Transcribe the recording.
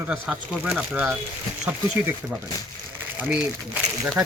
Search করবেন, আপনারা সব কিছুই দেখতে পাবেন। আমি দেখা।